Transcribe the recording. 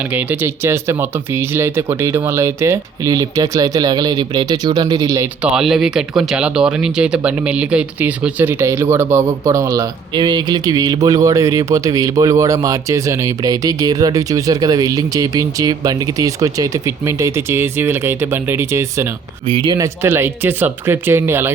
మనకైతే చెక్ చేస్తే మొత్తం ఫీజులు అయితే కొట్టేయడం వల్ల అయితే ఈ లిఫ్ట్ యాక్సిల్ అయితే లేగలేదు. ఇప్పుడైతే చూడండి, వీళ్ళు అయితే తాళ్ళు అవి కట్టుకొని చాలా దూరం నుంచి అయితే బండి మెల్లిగా అయితే తీసుకొచ్చారు. ఈ టైర్లు కూడా బాగోకపోవడం వల్ల ఈ వెహికల్ కి వీల్ బోల్ కూడా విరిగిపోతే వీల్ బోల్ కూడా మార్చేశాను. ఇప్పుడైతే గేర్ రాడ్డుకి చూసారు కదా, వెల్డింగ్ చేయించి బండికి తీసుకొచ్చి అయితే ఫిట్మెంట్ అయితే చేసి వీళ్ళకైతే బండి రెడీ చేస్తాను. వీడియో నచ్చితే లైక్ చేసి సబ్స్క్రైబ్ చేయండి. అలాగే.